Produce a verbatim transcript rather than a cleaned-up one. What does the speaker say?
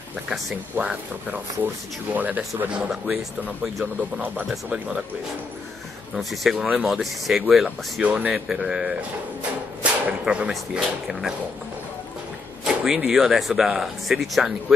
La cassa in quattro, però forse ci vuole, adesso va di moda questo, no, poi il giorno dopo no, adesso va di moda questo. Non si seguono le mode, si segue la passione per, per il proprio mestiere, che non è poco. E quindi io adesso da sedici anni.